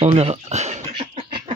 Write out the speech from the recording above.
On a.